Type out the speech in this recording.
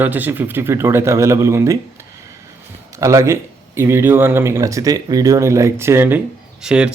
వచ్చేసి 50 feet road అయితే అవైలబుల్గా ఉంది. అలాగే ఈ వీడియో కనుక మీకు నచ్చితే వీడియోని లైక్ చేయండి, షేర్.